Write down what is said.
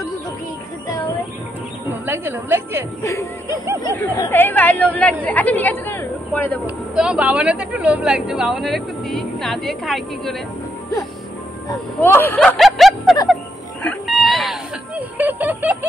খেতে হবে। লোভ লাগছে, লোভ লাগছে। এই ভাই লোভ লাগছে। আচ্ছা ঠিক আছে, পরে দেবো। তোমার বাবানের তো একটু লোভ লাগছে, বাবানের একটু দিই, না দিয়ে খাই কি করে? ও।